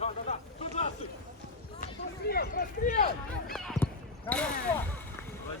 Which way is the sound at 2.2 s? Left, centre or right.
Left.